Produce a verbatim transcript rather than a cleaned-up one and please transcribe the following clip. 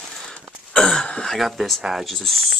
I got this hat, just a.